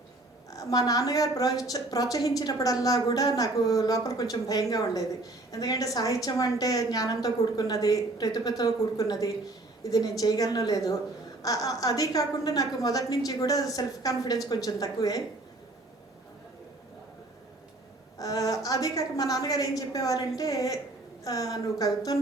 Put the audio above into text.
మా నాన్నగారు ప్రోత్సహించినప్పుడల్లా కూడా నాకు లోపల కొంచెం భయంగా ఉండేది. ఎందుకంటే సాహిత్యం అంటే జ్ఞానంతో కూడుకున్నది, ప్రతిభతో కూడుకున్నది, ఇది నేను చేయగలనో లేదో. అది కాకుండా నాకు మొదటి నుంచి కూడా సెల్ఫ్ కాన్ఫిడెన్స్ కొంచెం తక్కువే. అదే కాక మా నాన్నగారు ఏం చెప్పేవారంటే, నువ్వు కవిత్వం.